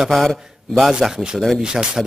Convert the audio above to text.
نفر و زخمی شدن بیش از.